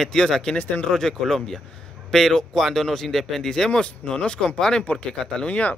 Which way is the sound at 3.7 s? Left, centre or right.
Left.